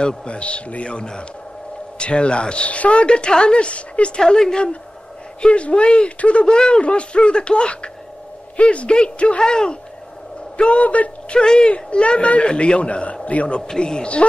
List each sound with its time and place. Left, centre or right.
0.0 s a man's voice: left
4.2 s a woman's voice: centre
5.4 s a man's voice: left
10.6 s speech: left
11.3 s a man's voice: centre
13.6 s a man's voice: centre